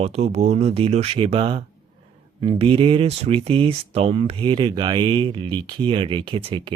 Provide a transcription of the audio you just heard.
কত বোন দিল সেবা, বীরের স্মৃতি স্তম্ভের গায়ে লিখিয়া রেখেছে।